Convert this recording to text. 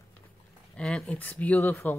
And it's beautiful.